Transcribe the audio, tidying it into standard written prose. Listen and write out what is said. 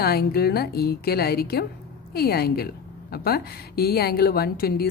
ആംഗിളിന് equal ആയിരിക്കും ഈ angle. അപ്പം ഈ ആംഗിൾ 120.